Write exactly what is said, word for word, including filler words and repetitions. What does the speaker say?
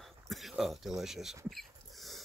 Oh, delicious.